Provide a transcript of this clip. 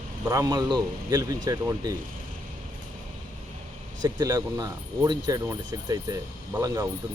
బ్రాహ్మణులు గెలిపించేటువంటి శక్తి లేకున్నా ఓడించేటువంటి శక్తి అయితే బలంగా ఉంటుంది.